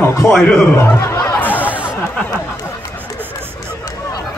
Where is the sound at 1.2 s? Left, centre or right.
Left.